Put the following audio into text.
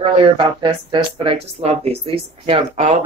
Earlier about this, but I just love these. These have all